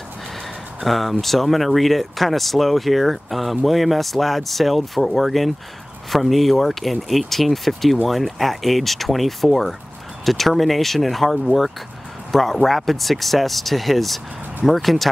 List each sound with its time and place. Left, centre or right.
0.8 s speech: centre